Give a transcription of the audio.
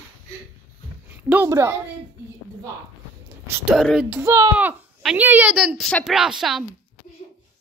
Dobra. 4, 2. 4, 2, a nie 1, przepraszam.